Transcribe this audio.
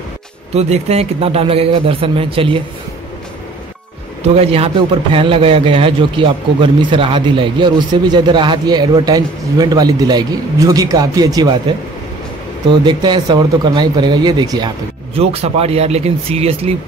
तो देखते हैं कितना टाइम लगेगा दर्शन में, चलिए। तो गाइस यहाँ पे ऊपर फैन लगाया गया है जो कि आपको गर्मी से राहत दिलाएगी और उससे भी ज़्यादा राहत ये एडवर्टाइजमेंट वाली दिलाएगी, जो कि काफ़ी अच्छी बात है। तो देखते हैं, सब्र तो करना ही पड़ेगा। ये देखिए यहाँ पे जोक सपाट यार, लेकिन सीरियसली।